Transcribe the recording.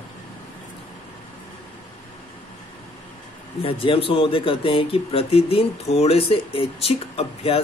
यहाँ जेम्स महोदय कहते हैं कि प्रतिदिन थोड़े से ऐच्छिक अभ्यास।